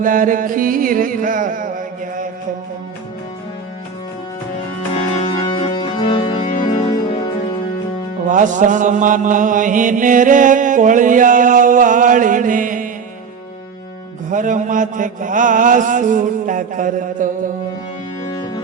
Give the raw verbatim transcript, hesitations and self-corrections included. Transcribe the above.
દાર ખીર ખાવા ગયા તો. વાસણમાં નહીં ને રે કોળિયા વાળીને ઘર માથે ઘા છૂટા કરતો.